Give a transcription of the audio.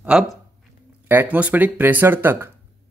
अब atmospheric pressure तक।